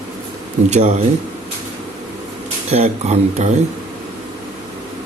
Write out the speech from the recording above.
যায় 1 ঘন্টায়।